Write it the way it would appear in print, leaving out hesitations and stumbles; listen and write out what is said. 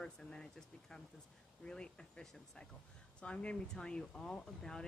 And then it just becomes this really efficient cycle. So I'm going to be telling you all about it.